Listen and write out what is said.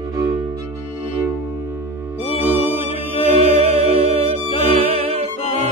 Úgy nőttem fel.